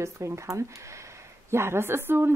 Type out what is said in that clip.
Drehen kann. Ja, das ist so ein